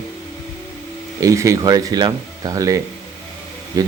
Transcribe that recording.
এই সেই ঘরে ছিলাম। তাহলে যদি